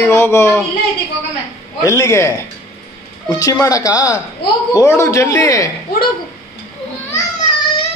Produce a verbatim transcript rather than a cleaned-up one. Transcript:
ಹೋಗು. ಎಲ್ಲಿಗೆ? ಉಚ್ಚಿ ಮಾಡಕ? ಓಡು ಜಲ್ದಿ. ಓಡೋಗು.